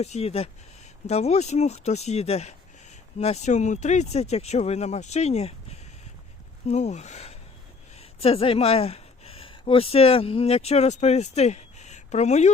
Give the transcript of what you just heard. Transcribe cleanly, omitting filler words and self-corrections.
Хтось їде на 8, хтось їде на 7:30, якщо ви на машині. Ну, це займає. Ось якщо розповісти про мою.